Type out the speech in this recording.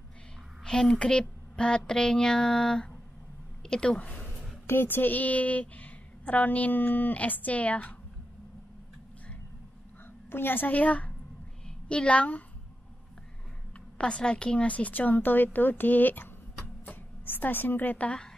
Hand grip baterainya itu DJI Ronin SC ya. Punya saya hilang pas lagi ngasih contoh itu di stasiun kereta.